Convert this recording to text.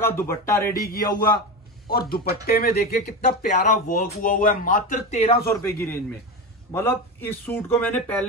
का दुपट्टा रेडी किया हुआ और दुपट्टे में देखिए कितना प्यारा वर्क हुआ हुआ है, मात्र 1300 रुपए की रेंज में। मतलब इस सूट को मैंने पहले।